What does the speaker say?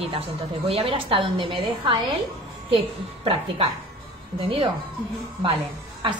Entonces voy a ver hasta dónde me deja él que practicar. ¿Entendido? Vale.